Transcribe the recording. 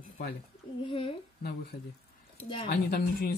Покупали Угу. на выходе. Да. Они там ничего не